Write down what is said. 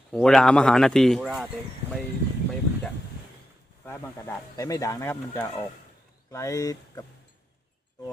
โหรามหานาที โหราแต่ใบมันจะ คล้ายบางกระดาษแต่ไม่ด่างนะครับ มันจะออก คล้ายกับ